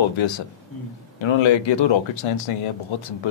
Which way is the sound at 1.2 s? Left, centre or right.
Left.